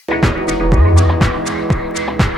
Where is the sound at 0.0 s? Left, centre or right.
Centre.